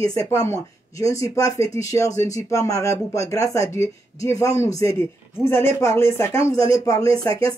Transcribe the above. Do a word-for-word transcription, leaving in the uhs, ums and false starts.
C'est pas moi. Je ne suis pas féticheur, je ne suis pas marabout, pas grâce à Dieu. Dieu va nous aider. Vous allez parler ça. Quand vous allez parler ça, qu'est-ce